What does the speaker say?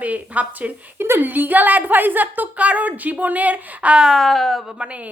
ভাবছেন, কিন্তু legal adviser তো কারোর জীবনের মানে।